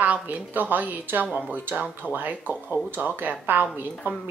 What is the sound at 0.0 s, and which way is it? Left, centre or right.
A woman's voice, right.